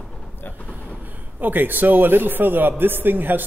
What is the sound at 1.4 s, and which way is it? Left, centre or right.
A man's voice, right.